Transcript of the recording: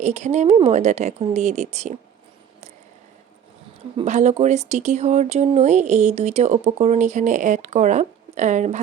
এখানে আমি ময়দাটা এখন দিয়ে দিচ্ছি। ভালো করে স্টিকি হওয়ার জন্যই এই দুইটা উপকরণ এখানে অ্যাড করা। আর।